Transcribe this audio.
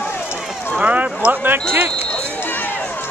All right, block that kick.